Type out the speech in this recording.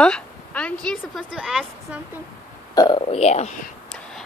Huh? Aren't you supposed to ask something? Oh, yeah.